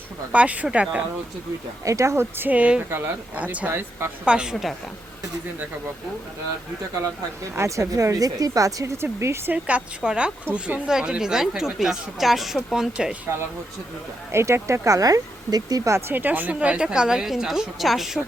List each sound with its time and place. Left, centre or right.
0.3 s speech: centre
1.8 s speech: right
2.5 s speech: centre
7.5 s speech: right
9.5 s speech: centre
14.3 s speech: right; by 18.2 s centre